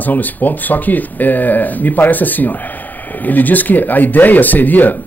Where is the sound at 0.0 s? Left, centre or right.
Left.